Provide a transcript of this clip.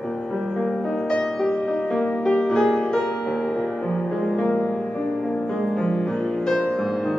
(no speech)